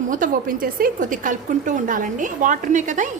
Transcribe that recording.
మూత ఓపెన్ చేసి కొద్దిగా కలుపుకుంటూ ఉండాలండి. వాటర్నే కదా.